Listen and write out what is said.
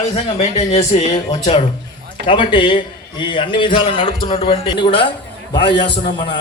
విధంగా మెయింటైన్ చేసి వచ్చాడు. కాబట్టి ఈ అన్ని విధాలు నడుపుతున్నటువంటి కూడా బాగా చేస్తున్న మన.